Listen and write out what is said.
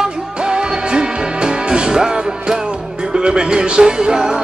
You wanna do is ride around, people, let me hear you say ride.